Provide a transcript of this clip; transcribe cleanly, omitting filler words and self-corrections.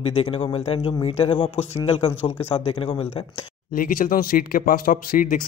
भी देखने को मिलता है। एंड जो मीटर है वो आपको सिंगल कंसोल के साथ देखने को मिलता है। लेके चलता हूँ सीट के पास, तो आप सीट देख।